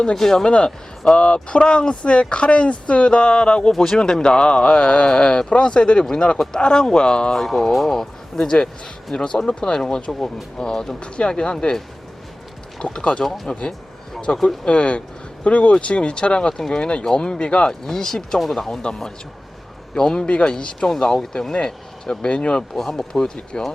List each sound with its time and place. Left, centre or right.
0.0 s speech: centre
0.4 s speech: left
1.6 s speech: left
3.7 s speech: centre
7.3 s speech: centre
7.9 s speech: centre; by 11.5 s left
12.8 s speech: left
13.5 s speech: left
17.7 s speech: centre
20.0 s speech: left
21.5 s speech: left
22.7 s speech: centre